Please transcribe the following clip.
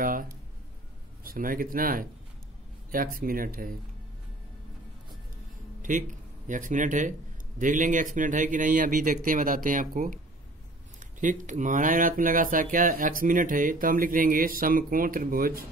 समय कितना है, एक्स मिनट है। ठीक, एक्स मिनट है, देख लेंगे एक्स मिनट है कि नहीं, अभी देखते हैं, बताते हैं आपको। ठीक, तो माना रात में लगा सा क्या एक्स मिनट है, तो हम लिख लेंगे समकोण त्रिभुज।